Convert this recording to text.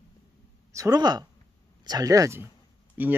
서로가 잘 돼야지.